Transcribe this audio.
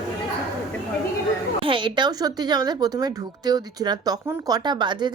হ্যাঁ, এটাও সত্যি যে আমাদের প্রথমে ঢুকতেও দিচ্ছিল না। তখন কটা বাজে।